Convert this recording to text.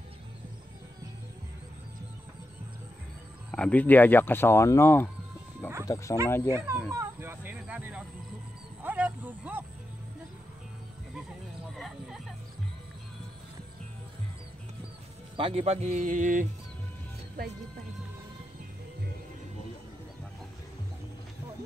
Habis diajak ke sono, kita ke sono aja. Lewat sini tadi, lewat guguk. Oh, lewat guguk. Habis ini motor sini. Pagi-pagi. Pagi-pagi.